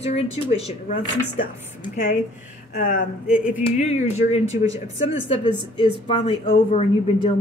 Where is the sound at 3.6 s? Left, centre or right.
Left.